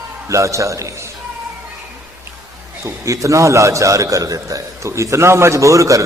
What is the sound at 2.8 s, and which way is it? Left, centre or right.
A man's voice, right.